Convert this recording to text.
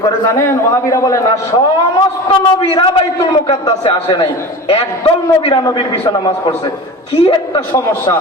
করে জানেন? ওয়াহাবিরা বলে না, সমস্ত নবীরা বাইতুল মুকাদ্দাসে আসে নাই, একদল নবীরা নবীর পিছনে নামাজ পড়ছে। কি একটা সমস্যা।